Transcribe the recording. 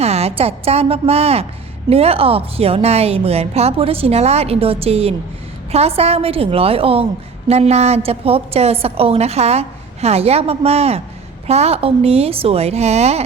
หาจัดจ้านมากๆ เนื้อออกเขียวในเหมือนพระพุทธชินราชอินโดจีน พระสร้างไม่ถึง100 องค์ นานๆจะพบเจอสักองค์นะคะ หายากมากๆ พระองค์นี้สวยแท้